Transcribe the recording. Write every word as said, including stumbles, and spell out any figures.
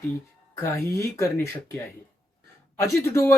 काहीही करणे शक्य आहे. अजित डोवल.